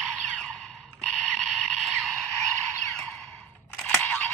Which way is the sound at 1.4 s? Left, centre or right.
Centre.